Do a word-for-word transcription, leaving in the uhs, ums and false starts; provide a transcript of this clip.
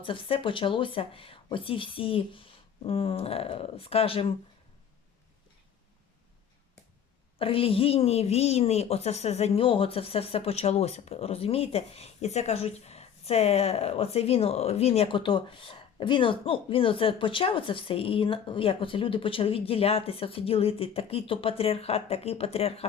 Це все почалося, оці всі, м, е, скажімо, релігійні війни, оце все за нього, це все все почалося, розумієте? І це кажуть, це оце він, він як ото. Він, о- ну, він оце почав оце все, і на- як оце люди почали відділятися, оце ділити, такий то патріархат, такий патріархат.